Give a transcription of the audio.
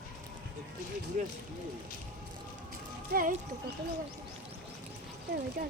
হ্যাঁ, এই তো কত লোক আছে। হ্যাঁ, এটা।